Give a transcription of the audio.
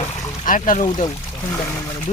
আরেকটা রৌ দাও সুন্দর।